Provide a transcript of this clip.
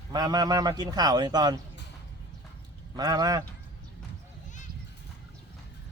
มา มา มา มากินข้าวนี่ก่อน มา มา